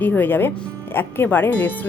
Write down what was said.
হয়ে যাবে একেবারে রেস্টুরেন্ট।